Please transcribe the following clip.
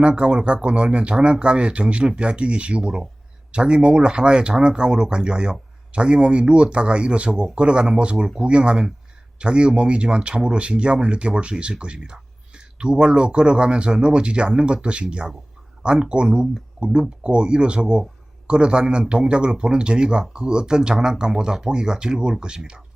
장난감을 갖고 놀면 장난감에 정신을 빼앗기기 쉬우므로 자기 몸을 하나의 장난감으로 간주하여 자기 몸이 누웠다가 일어서고 걸어가는 모습을 구경하면 자기의 몸이지만 참으로 신기함을 느껴볼 수 있을 것입니다. 두 발로 걸어가면서 넘어지지 않는 것도 신기하고 앉고 눕고 일어서고 걸어다니는 동작을 보는 재미가 그 어떤 장난감보다 보기가 즐거울 것입니다.